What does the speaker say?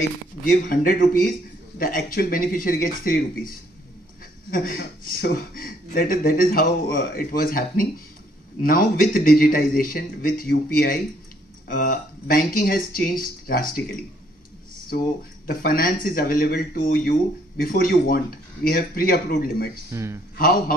Give 100 rupees, the actual beneficiary gets 3 rupees. So that is how it was happening. Now with digitization, with UPI, banking has changed drastically. So the finance is available to you before you want. We have pre-approved limits. How?